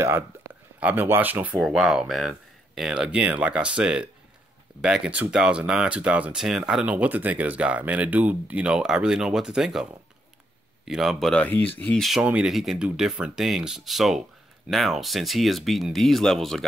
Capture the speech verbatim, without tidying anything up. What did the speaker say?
I, I've been watching him for a while, man. And again, like I said, back in two thousand nine, two thousand ten, I didn't know what to think of this guy, man. The dude, you know, I really know what to think of him. You know, but uh, he's he's shown me that he can do different things. So now, since he has beaten these levels of guys,